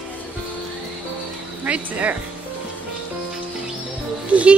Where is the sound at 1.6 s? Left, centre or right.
Right.